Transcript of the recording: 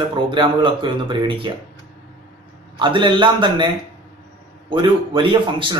പ്രോഗ്രാമുകളൊക്കെ ഒന്ന് പരിഗണിക്കുക. അതിലെല്ലാം തന്നെ ഒരു വലിയ ഫംഗ്ഷൻ.